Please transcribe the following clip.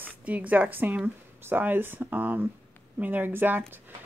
The exact same size. I mean, they're exact.